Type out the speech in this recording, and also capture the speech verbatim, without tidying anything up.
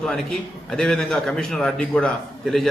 ప్రభుత్వానికి, అదేవిధంగా కమిషనర్ ఆర్డీకి కూడా తెలియజేస్తాం.